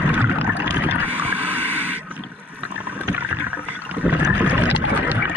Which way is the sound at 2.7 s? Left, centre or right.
Right.